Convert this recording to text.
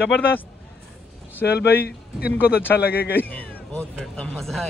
ज़बरदस्त। सुहेल भाई इनको तो अच्छा लगेगा ही। बहुत फिर तो मजा।